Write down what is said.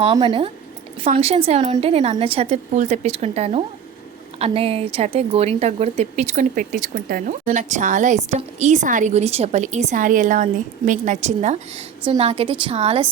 Common. Functions ఏమైనా ఉంటే నేను అన్న చేతే పూలు తెప్పించుకుంటాను, అన్నయ్య చేతే గోరింటాకు కూడా తెప్పించుకొని పెట్టించుకుంటాను. సో నాకు చాలా ఇష్టం. ఈ శారీ గురించి చెప్పాలి. ఈ శారీ ఎలా ఉంది, మీకు నచ్చిందా? సో నాకైతే చాలా.